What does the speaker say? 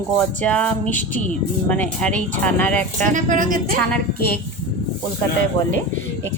গজা মিষ্টি, মানে আর এই ছানার একটা ছানার কেক কলকাতায় বলে।